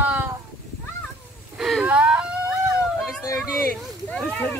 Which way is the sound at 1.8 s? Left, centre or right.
Centre.